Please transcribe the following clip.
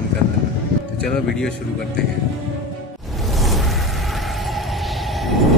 कर देना। तो चलो वीडियो शुरू करते हैं।